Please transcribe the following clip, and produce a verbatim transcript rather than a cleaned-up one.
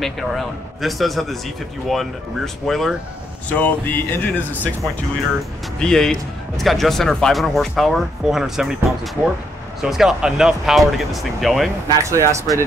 Make it our own. This does have the Z fifty-one rear spoiler. So the engine is a six point two liter V eight. It's got just under five hundred horsepower, four hundred seventy pounds of torque. So it's got enough power to get this thing going. Naturally aspirated.